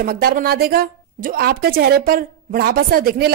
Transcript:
चमकदार बना देगा, जो आपके चेहरे पर बुढ़ापा सा दिखने।